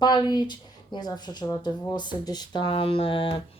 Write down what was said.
Palić, nie zawsze trzeba te włosy gdzieś tam.